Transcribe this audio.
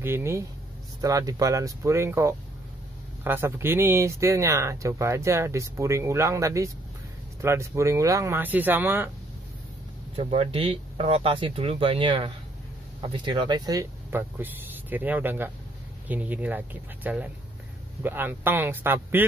Begini, setelah di balance spuring kok kerasa begini setirnya. Coba aja di spuring ulang tadi. Setelah di spuring ulang masih sama. Coba dirotasi dulu bannya. Habis dirotasi bagus, setirnya udah nggak gini-gini lagi pas jalan, udah anteng, stabil.